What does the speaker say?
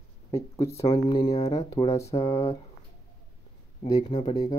भाई कुछ समझ में नहीं आ रहा, थोड़ा सा देखना पड़ेगा।